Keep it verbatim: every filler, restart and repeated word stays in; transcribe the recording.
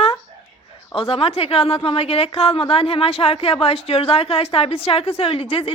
O zaman tekrar anlatmama gerek kalmadan hemen şarkıya başlıyoruz. Arkadaşlar, biz şarkı söyleyeceğiz.